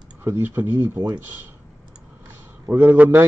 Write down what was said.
for these Panini points. We're going to go